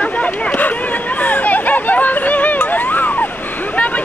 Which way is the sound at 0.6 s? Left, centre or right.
Left.